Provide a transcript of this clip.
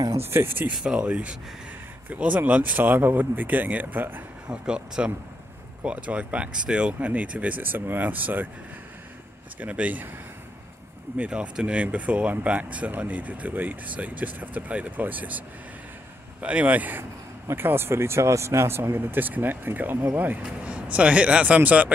£55. If it wasn't lunchtime, I wouldn't be getting it, but I've got quite a drive back still. I need to visit somewhere else, so it's going to be mid-afternoon before I'm back, so I needed to eat. So you just have to pay the prices. But anyway, my car's fully charged now, so I'm going to disconnect and get on my way. So hit that thumbs up.